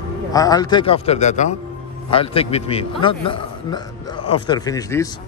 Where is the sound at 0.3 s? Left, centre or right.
Centre.